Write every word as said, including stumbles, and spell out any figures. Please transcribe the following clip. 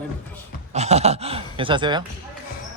괜찮으세요?